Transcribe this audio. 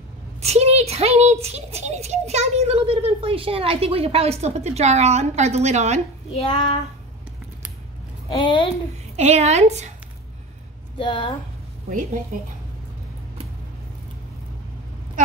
Teeny tiny, teeny, teeny, teeny, tiny little bit of inflation. I think we could probably still put the jar on, or the lid on. Yeah. And? And? The. Wait, wait, wait.